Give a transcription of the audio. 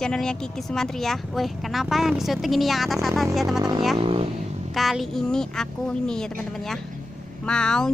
Channelnya Kiki Sumantri ya. Weh, kenapa yang di syuting ini yang atas-atas ya teman-teman ya? Kali ini aku ini ya teman-teman ya, mau